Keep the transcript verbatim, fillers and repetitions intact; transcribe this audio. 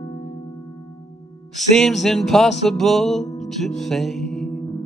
Seems impossible to face.